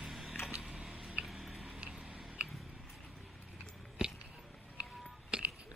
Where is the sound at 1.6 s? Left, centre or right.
Centre.